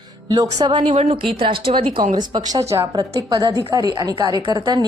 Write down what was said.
लोकसभा निवडणुकीत राष्ट्रवादी काँग्रेस पक्षाच्या प्रत्येक पदाधिकारी आणि कार्यकर्त्यांनी.